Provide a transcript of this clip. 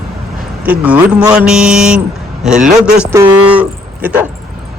કે good morning, hello દોસ્તો કેતા.